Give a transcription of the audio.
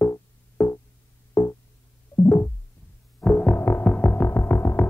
(no speech)